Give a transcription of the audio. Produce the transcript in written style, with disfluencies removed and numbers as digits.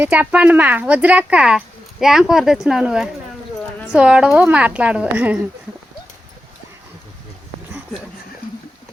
చెప్పండి మా వజ్రక్క, ఏం కూర తెచ్చినావు నువ్వు? చూడవు మాట్లాడవు.